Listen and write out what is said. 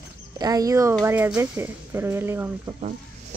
Ha ido varias veces, pero yo le digo a mi papá.